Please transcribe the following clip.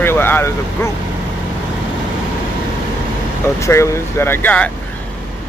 Trailer out of the group of trailers that I got.